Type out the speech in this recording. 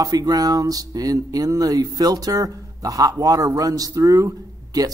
Coffee grounds in the filter. The hot water runs through, gets